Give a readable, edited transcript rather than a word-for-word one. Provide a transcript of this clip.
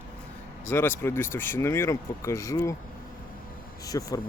Зараз пройдусь товщиноміром, покажу, що фарбується.